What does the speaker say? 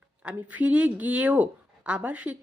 আমি ফিরে গিয়েও আবার সেই।